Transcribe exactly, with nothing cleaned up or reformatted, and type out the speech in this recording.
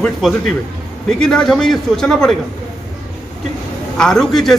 Covid positive है, लेकिन आज हमें ये सोचना पड़ेगा कि आरोग्य जैसे।